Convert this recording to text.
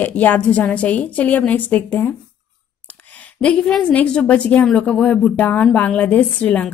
याद हो जाना चाहिए। चलिए अब नेक्स्ट देखते हैं। देखिए फ्रेंड्स, नेक्स्ट जो बच गया हम लोग का वो है भूटान, बांग्लादेश, श्रीलंका।